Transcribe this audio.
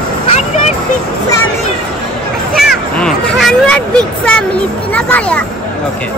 100 big families. 100 big families എന്നാ പറയാ. Okay.